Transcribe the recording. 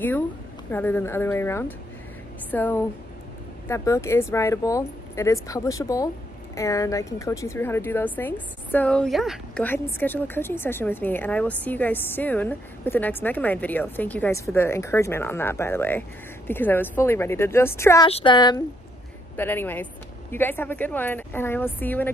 You rather than the other way around. So that book is writable, it is publishable, and I can coach you through how to do those things. So yeah, go ahead and schedule a coaching session with me, and I will see you guys soon with the next Megamind video. Thank you guys for the encouragement on that, by the way, because I was fully ready to just trash them. But anyways, you guys have a good one, and I will see you in a